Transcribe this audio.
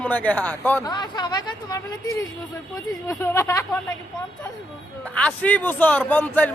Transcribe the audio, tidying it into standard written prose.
মনে হয় কোন? হ্যাঁ, সবাই কয় তোমার বেলা 30 বছর, 25 বছর, আর আমার নাকি 50 বছর। 80 বছর, 50।